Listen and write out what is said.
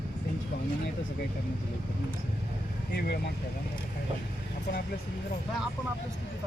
त्यांची भावना नाही तसं काही करण्याची लवकर नाही. हे वेळ मागतात आणि आता काय झालं? आपण आपल्या स्थितीत राहू. नाही, आपण आपल्या स्थितीत.